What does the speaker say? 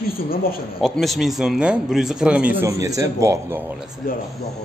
Ming so'mdan boshlanadi. 60 ming so'mdan 140 ming so'mgacha bor, xudo xohlasa. Xudo.